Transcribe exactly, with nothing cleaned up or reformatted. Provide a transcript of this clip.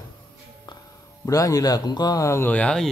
Bữa đó như là cũng có người ở gì.